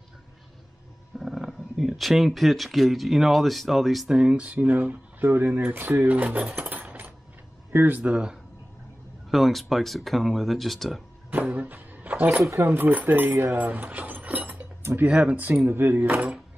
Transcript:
You know, chain pitch gauge, you know, all these things, you know, throw it in there too. And here's the filling spikes that come with it, just to whatever. Also comes with a, if you haven't seen the video,